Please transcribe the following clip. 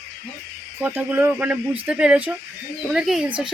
কথাগুলো মানে বুঝতে পেরেছো। তোমাদেরকে ইনস্ট্রাকশন।